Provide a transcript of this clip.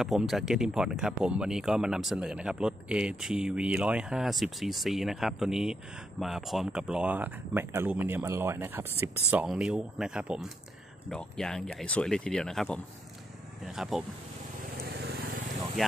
ครับผมจาก Get Import นะครับผมวันนี้ก็มานำเสนอนะครับรถ ATV 150 cc นะครับตัวนี้มาพร้อมกับล้อแม็กอลูมิเนียมอลลอยนะครับ12 นิ้วนะครับผม ดอกยางใหญ่สวยเลยทีเดียวนะครับผม นี่นะครับผม ดอกยาง